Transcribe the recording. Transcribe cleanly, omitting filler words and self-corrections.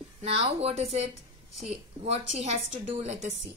Now what is it? What she has to do, let us see.